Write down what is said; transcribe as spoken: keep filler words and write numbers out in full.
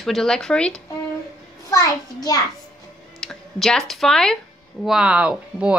Would you like for it? Um, five, just. Just five? Wow, boy.